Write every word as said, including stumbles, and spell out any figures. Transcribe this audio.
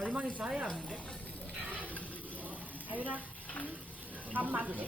마지막에 자야 하는데. 아유라. 밥 많지.